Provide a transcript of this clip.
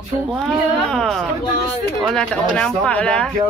Wah. Oh lah, tak apa nampak lah.